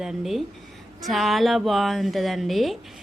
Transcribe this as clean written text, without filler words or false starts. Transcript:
అండి, చాలా బాగుంటుందండి.